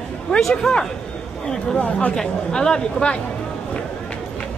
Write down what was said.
Where's your car? In a garage. Okay. I love you. Goodbye.